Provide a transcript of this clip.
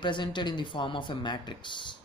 Presented in the form of a matrix.